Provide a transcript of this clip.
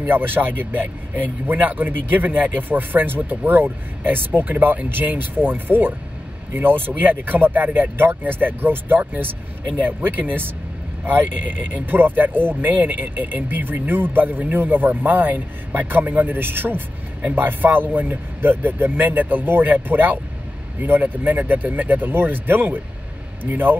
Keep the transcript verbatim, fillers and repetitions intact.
Yahawashi give back. And we're not going to be given that if we're friends with the world, as spoken about in James four and four. You know, so we had to come up out of that darkness, that gross darkness and that wickedness, all right, and, and put off that old man and, and be renewed by the renewing of our mind by coming under this truth and by following the, the, the men that the Lord had put out, you know, that the men that the, that the Lord is dealing with, you know.